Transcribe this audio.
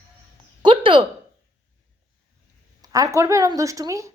কুট্টু আর করবে এরম দুষ্টুমি?